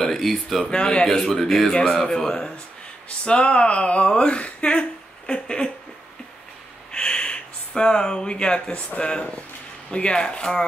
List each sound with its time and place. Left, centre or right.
0.0 s speech: centre
0.7 s speech: centre
6.9 s a sound: centre
8.9 s speech: centre